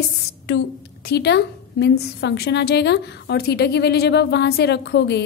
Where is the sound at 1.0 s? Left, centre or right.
Left.